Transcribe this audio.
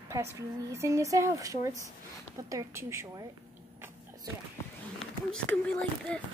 Past few weeks. And yes, I have shorts, but they're too short. So yeah, I'm just gonna be like this.